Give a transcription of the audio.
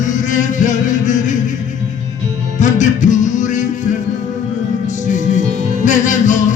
하늘의 별들이 반딧불이 되었지. 내가 너.